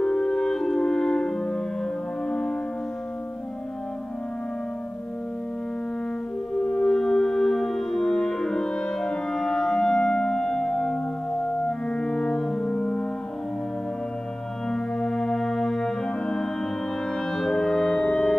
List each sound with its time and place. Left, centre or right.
0.0 s french horn: left
6.7 s french horn: centre
11.4 s music: left
14.7 s music: centre